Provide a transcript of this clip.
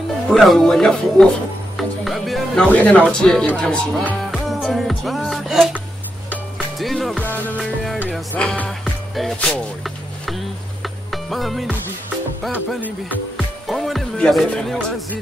Woyɛ a wɔnyɛ fo wɔ fo. Na woyɛ dɛ na wote yɛ tam si. Bia bɛyɛ fɛ.